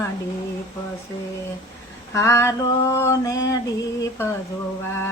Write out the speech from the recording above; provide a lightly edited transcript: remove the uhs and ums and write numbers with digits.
Deep છે, હાલો ને deep જોવા.